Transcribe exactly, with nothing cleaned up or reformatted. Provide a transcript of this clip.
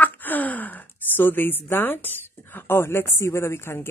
So there's that. Oh, let's see whether we can get.